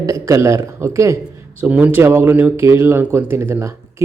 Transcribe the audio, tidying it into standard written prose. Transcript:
Colour. Okay, so ಮುಂಚೆ ಯಾವಾಗಲೂ ನೀವು ಕೇಳಿಲ್ಲ ಅನ್ಕೊತೀನಿ ಇದನ್ನು.